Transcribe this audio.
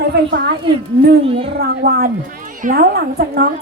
ไฟฟ้าอีกหนึ่งรางวัล แล้วหลังจากน้อง